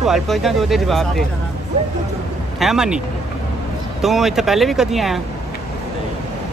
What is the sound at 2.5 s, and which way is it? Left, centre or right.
Speech, centre.